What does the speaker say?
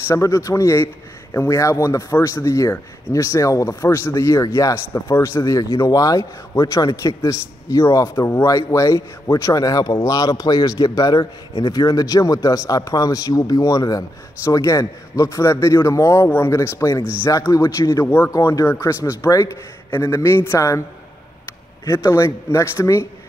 December the 28th, and we have one the first of the year. And you're saying, oh, well, the first of the year. Yes, the first of the year. You know why? We're trying to kick this year off the right way. We're trying to help a lot of players get better. And if you're in the gym with us, I promise you will be one of them. So again, look for that video tomorrow where I'm going to explain exactly what you need to work on during Christmas break. And in the meantime, hit the link next to me.